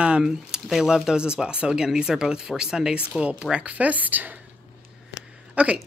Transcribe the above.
They love those as well. So again, these are both for Sunday school breakfast. Okay,